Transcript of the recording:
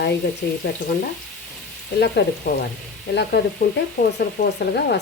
హాయిగా చేయి పెట్టకుండా ఇలా కదుపుకోవాలి. ఇలా కదుపుకుంటే పూసలు పూసలుగా.